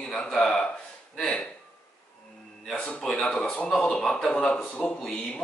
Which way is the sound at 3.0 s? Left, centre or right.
Centre.